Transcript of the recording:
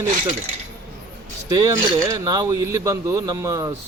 ಇರ್ತದೆ. ಸ್ಟೇ ಅಂದರೆ ನಾವು ಇಲ್ಲಿ ಬಂದು ನಮ್ಮ.